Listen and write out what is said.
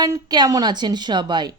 কেমন আছেন সবাই?